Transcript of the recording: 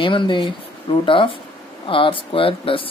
ఏముంది? Root of r square plus.